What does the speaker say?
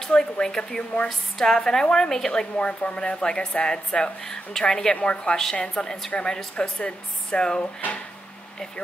To like link a few more stuff, and I want to make it like more informative, like I said, so I'm trying to get more questions on Instagram. I just posted, so if you're